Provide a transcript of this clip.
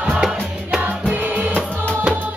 Bya Kristo.